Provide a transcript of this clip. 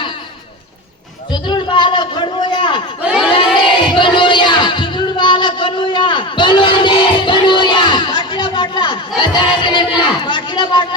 सुदृढ बालक बनवूया. बलवान देश बनवूया. सुदृढ बालक बनवूया. बलवान देश बनवूया. बाटला बाटला. असाच नटला. बाटला बाटला.